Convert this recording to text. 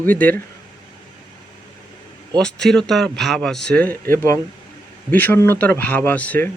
রোগীদের অস্থিরতার ভাব আছে এবং বিষণ্ণতার ভাব আছে।